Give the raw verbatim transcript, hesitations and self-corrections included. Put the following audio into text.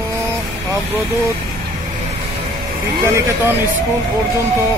অগ্রদূত Vidyaniketan school পর্যন্ত।